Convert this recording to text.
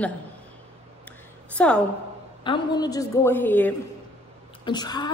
No. So I'm gonna just go ahead and try.